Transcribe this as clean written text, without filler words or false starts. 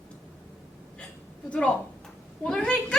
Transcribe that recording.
얘들아, 오늘 회의 끝!